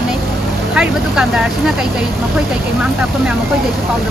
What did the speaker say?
ꯍꯥꯏꯔꯤꯕ ꯗꯨꯀꯥꯟꯗꯥꯔ ꯑꯁꯤꯅ ꯀꯩ ꯀꯩ ꯃꯈꯣꯏ ꯀꯩ ꯀꯩ ꯃꯥꯡ ꯇꯥꯛꯄ ꯃꯌꯥꯝ ꯃꯈꯣꯏꯗꯩꯁꯨ ꯄꯥꯎꯗꯝ꯫